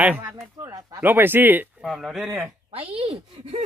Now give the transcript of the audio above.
ว่าแม่นโทรศัพท์ ลงไปซี่ พร้อมแล้วเด้เนี่ย ไป